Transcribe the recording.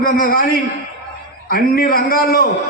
కానీ అన్ని రంగాల్లో.